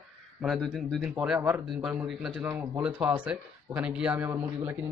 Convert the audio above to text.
মানে দুই দিন পরে, আবার দুই দিন পরে মুরগি কেনার চিন্তা বলে থোয়া আছে, ওখানে গিয়ে আমি আবার মুরগিগুলো কিনে।